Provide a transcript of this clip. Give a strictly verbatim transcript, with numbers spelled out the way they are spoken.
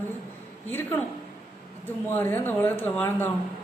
இருக்கணும். அது மாதிரி தான் இந்த உலகத்தில் வாழ்ந்தாகணும்.